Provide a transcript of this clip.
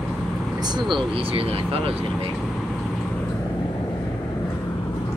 This is a little easier than I thought it was going to be.